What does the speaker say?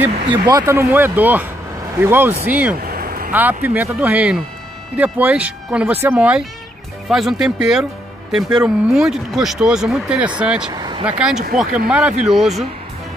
E bota no moedor, igualzinho a pimenta do reino. E depois, quando você moe, faz um tempero, tempero muito gostoso, muito interessante. Na carne de porco é maravilhoso.